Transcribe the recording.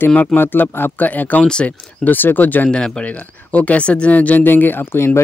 Team work मतलब आपका account से दूसरे को ज्वाइन देना पड़ेगा। वो कैसे ज्वाइन देंगे, आपको इनवाइट।